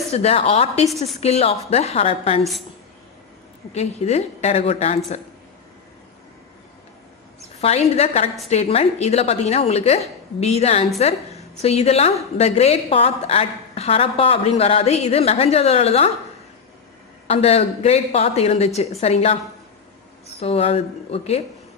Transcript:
The artist skill of the Harappans. Okay, இது terracotta answer. Find the correct statement. இதில் பார்த்தீங்கன்னா உங்களுக்கு B தான் ஆன்சர். ஸோ இதெல்லாம் the great bath at Harappa அப்படின்னு வராது. இது மெஹஞ்சதாரோல தான் அந்த கிரேட் பாத் இருந்துச்சு, சரிங்களா? ஸோ அது ஓகே.